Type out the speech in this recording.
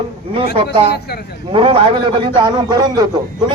मी स्वतः मुरुम अवेलेबल इथं आणून करून देतो. तुम्ही.